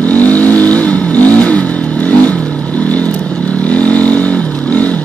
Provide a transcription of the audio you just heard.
(no speech)